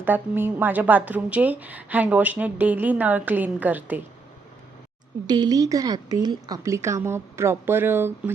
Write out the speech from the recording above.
मी माझ्या बाथरूमचे हँडवॉशने डेली नळ क्लीन करते. डेली घरातील आपली कामं प्रॉपर.